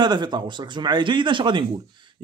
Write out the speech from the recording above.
هذا فيثاغورس؟ ركزوا معايا جيدا اش غادي نقول.